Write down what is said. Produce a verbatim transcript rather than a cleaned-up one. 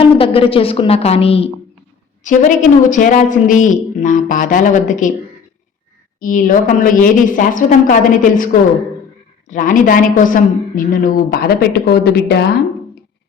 దగ్గర చేసుకున్నా కానీ చివరికి నువ్వు చేరాల్సింది నా పాదాల వద్దకే. ఈ లోకంలో ఏదీ శాశ్వతం కాదని తెలుసుకో. రాని దానికోసం నిన్ను నువ్వు బాధ పెట్టుకోవద్దు బిడ్డా.